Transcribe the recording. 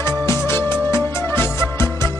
(no speech)